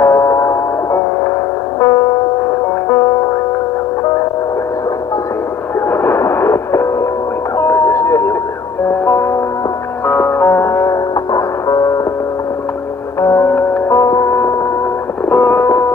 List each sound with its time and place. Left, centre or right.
0.0 s music: left
1.8 s music: left
5.9 s music: left
7.5 s a sound: left
9.0 s music: left
13.2 s music: left
15.2 s music: left